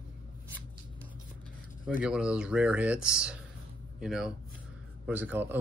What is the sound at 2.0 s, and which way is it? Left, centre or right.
Speech, centre.